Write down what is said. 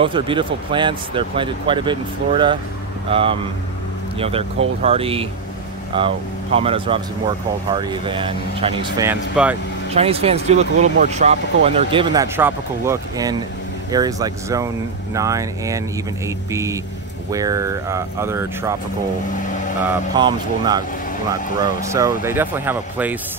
Both are beautiful plants. They're planted quite a bit in Florida. You know, they're cold hardy. Palmettos are obviously more cold hardy than Chinese fans, but Chinese fans do look a little more tropical, and they're given that tropical look in areas like Zone 9 and even 8B, where other tropical palms will not grow. So they definitely have a place.